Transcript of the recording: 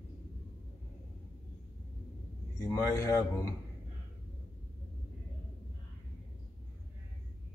He might have them.